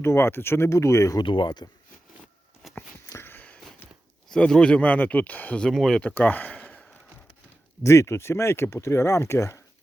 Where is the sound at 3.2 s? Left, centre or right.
Left.